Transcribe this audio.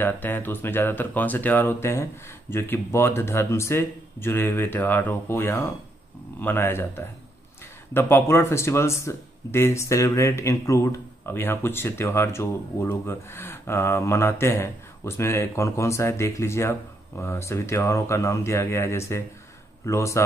जाते हैं तो उसमें ज़्यादातर कौन से त्यौहार होते हैं जो कि बौद्ध धर्म से जुड़े हुए त्योहारों को यहाँ मनाया जाता है। The popular festivals they celebrate include, अब यहाँ कुछ त्यौहार जो वो लोग मनाते हैं उसमें कौन कौन सा है देख लीजिए आप। सभी त्योहारों का नाम दिया गया है, जैसे लोसा।